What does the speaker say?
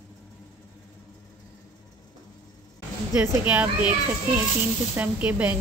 जैसे कि आप देख सकते हैं, 3 किस्म के।